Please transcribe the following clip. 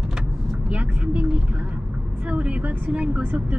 약 300m 앞 서울 외곽 순환고속도로.